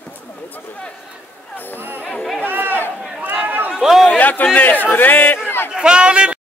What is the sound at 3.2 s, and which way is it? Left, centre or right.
Speech, right.